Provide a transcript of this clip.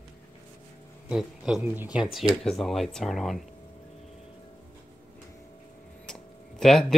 You can't see it because the lights aren't on. That